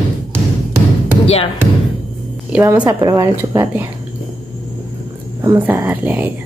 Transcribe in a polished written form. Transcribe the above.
Ya. Y vamos a probar el chocolate. Vamos a darle a ella.